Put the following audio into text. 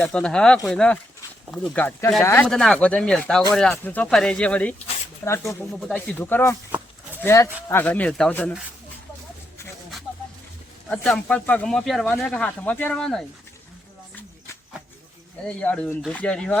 તો હા, કોઈને આ બધું ગાટકા ગાટ. હું તને આગળ તને મેલતા હોય, રાતનું તો ફરે છે વળી. અને આ ટોપો બોપો તારે સીધું કરો. લે, આગળ મેલતા હો તને. આ ચંપલ પગમાં પહેરવાનો કે હાથમાં પહેરવાનો? અરે યાર, ઊંધું પહેર્યું.